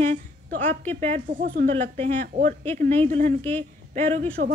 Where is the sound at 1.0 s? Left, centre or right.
Right.